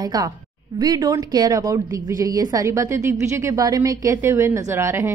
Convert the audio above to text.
We don't care about Digvijay, ये सारी बातें दिग्विजय के बारे में कहते हुए नजर आ रहे हैं।